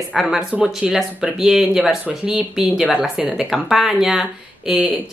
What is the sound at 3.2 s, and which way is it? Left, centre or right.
Speech, centre.